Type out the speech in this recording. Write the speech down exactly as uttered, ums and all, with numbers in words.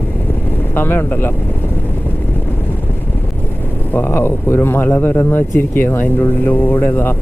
സമയമുണ്ടല്ലോ. വാവ്, ഒരു മല തുരന്ന് വെച്ചിരിക്കുകയാണ്. അതിന്റെ ഉള്ളിലൂടെ ഇതാ.